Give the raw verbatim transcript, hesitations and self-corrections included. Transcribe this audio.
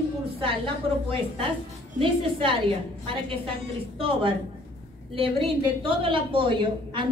Impulsar las propuestas necesarias para que San Cristóbal le brinde todo el apoyo a